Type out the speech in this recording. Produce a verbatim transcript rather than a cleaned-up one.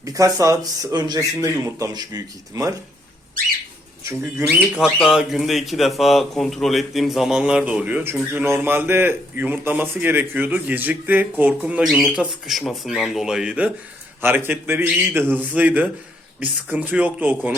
Birkaç saat öncesinde yumurtlamış büyük ihtimal. Çünkü günlük, hatta günde iki defa kontrol ettiğim zamanlar da oluyor. Çünkü normalde yumurtlaması gerekiyordu. Gecikti. Korkum da yumurta sıkışmasından dolayıydı. Hareketleri iyiydi, hızlıydı. Bir sıkıntı yoktu o konu.